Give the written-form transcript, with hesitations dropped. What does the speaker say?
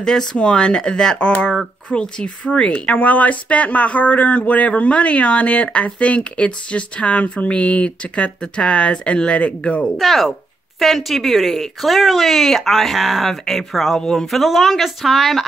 this one that are cruelty free. And while I spent my hard-earned whatever money on it, I think it's just time for me to cut the ties and let it go. So, Fenty Beauty. Clearly, I have a problem. For the longest time,